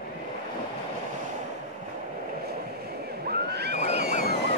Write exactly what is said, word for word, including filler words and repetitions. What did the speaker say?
(no speech)